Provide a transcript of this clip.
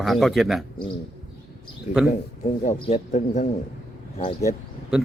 597 น่ะ เพิ่น ทั้ง 97 ทั้ง 57 เพิ่น